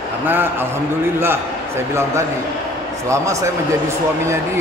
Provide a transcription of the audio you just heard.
Karena alhamdulillah, saya bilang tadi, selama saya menjadi suaminya dia,